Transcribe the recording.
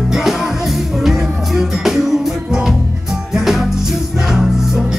Right, or if you do it wrong, you have to choose now. So.